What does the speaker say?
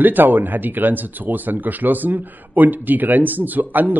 Litauen hat die Grenze zu Russland geschlossen und die Grenzen zu anderen